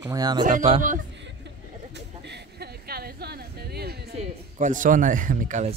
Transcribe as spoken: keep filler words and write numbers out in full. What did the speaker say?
¿Cómo se llama mi tapa? Cabezona, te digo. Sí. ¿Cuál zona de mi cabeza?